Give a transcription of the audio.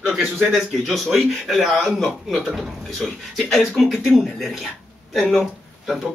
Lo que sucede es que yo soy... No, no tanto como que soy. Sí, es como que tengo una alergia. No, tampoco.